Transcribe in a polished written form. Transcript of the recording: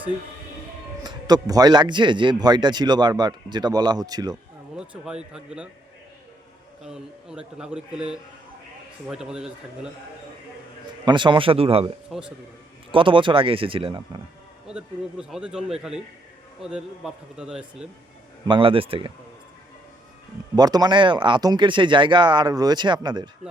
তো ভয় লাগছে যে ভয়টা ছিল বারবার যেটা বলা হচ্ছিল? হ্যাঁ, মনে হচ্ছে ভয় থাকবে না, কারণ আমরা একটা নাগরিক পেলে সে ভয়টা আমাদের কাছে থাকবে না। মানে সমস্যা দূর হবে? সমস্যা দূর হবে। কত বছর আগে এসেছিলেন আপনারা? আমাদের পূর্বপুরুষ, আমাদের জন্ম এখানেই, আমাদের বাপ ঠাকুর দাদারা এসেছিলেন বাংলাদেশ থেকে। বর্তমানে আতঙ্কের সেই জায়গা আর রয়েছে আপনাদের? না।